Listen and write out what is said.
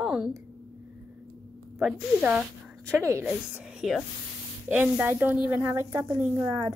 But these are trailers here, and I don't even have a coupling rod.